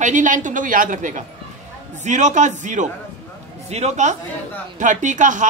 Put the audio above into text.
पहली लाइन तुम लोग को याद रखने का, 0 का 0, 0 का 30 का।